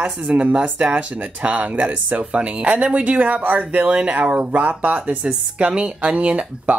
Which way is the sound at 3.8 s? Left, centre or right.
Right.